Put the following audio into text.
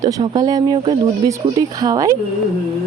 তো সকালে আমি ওকে দুধ বিস্কুটই খাওয়াই।